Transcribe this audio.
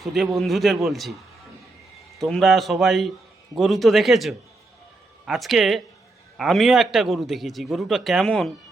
খুদে বন্ধুদের বলছি, তোমরা সবাই গরু তো দেখেছো, আজকে আমিও একটা গরু দেখেছি। গরুটা কেমন?